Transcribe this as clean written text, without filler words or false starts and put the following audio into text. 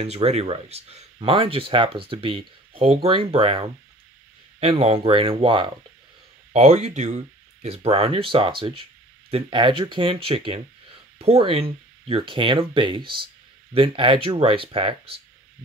Ready Rice. Mine just happens to be Wholegrain brown and long grain and wild. All you do is brown your sausage, then add your canned chicken, pour in your can of base, then add your rice packs.